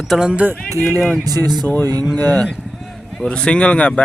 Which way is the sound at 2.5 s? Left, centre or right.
Centre.